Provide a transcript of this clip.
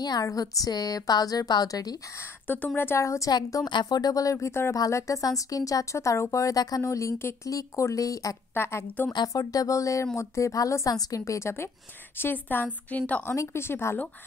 আর হচ্ছে পাউডারই। তো তোমরা যারা হচ্ছে একদম অ্যাফোর্ডেবলের ভিতরে ভালো একটা সানস্ক্রিন চাচ্ছ, তার উপরে দেখানো লিঙ্কে ক্লিক করলেই একটা একদম অ্যাফোর্ডেবলের মধ্যে ভালো সানস্ক্রিন পেয়ে যাবে। সেই সানস্ক্রিনটা অনেক বেশি ভালো।